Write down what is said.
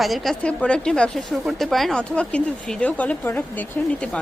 ভাইদের কাছ থেকে প্রোডাক্ট নিয়ে ব্যবসা শুরু করতে পারেন, অথবা কিন্তু ভিডিও কলে প্রোডাক্ট দেখেও নিতে পারেন।